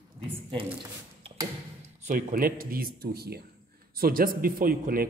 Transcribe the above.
This end. Okay, so you connect these two here. So just before you connect